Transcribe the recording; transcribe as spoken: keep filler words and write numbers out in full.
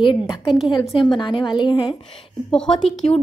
ये ढक्कन की हेल्प से हम बनाने वाले हैं बहुत ही क्यूट।